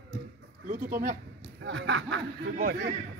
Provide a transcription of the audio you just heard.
Lu tu tom ya. Good boy.